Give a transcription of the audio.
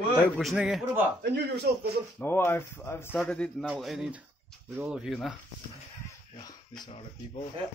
Tai kuch nahi. And you yourself, cousin? No, I've started it, now I'll end it with all of you now. Yeah, these are the people.